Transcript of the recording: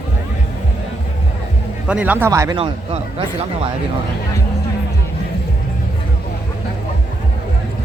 ตอนนี้รำถวายพี่น้อง ก็สิรำถวายพี่น้องครับ